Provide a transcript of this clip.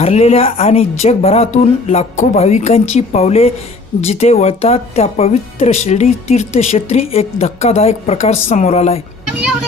भरलेल्या आणि जगभरातून लाखो भाविकांची पावले जिथे वळतात, त्या पवित्र शिर्डी तीर्थक्षेत्री एक धक्कादायक प्रकार समोर आलाय.